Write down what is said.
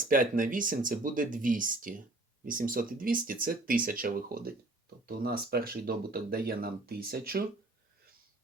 5 на 8 це буде 200. 800 і 200 це 1000 виходить. Тобто у нас перший добуток дає нам 1000.